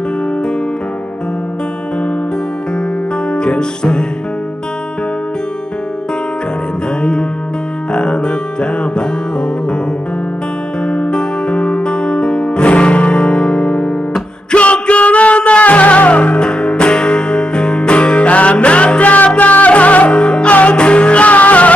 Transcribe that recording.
決して枯れない花束を。心の花束を送ろう。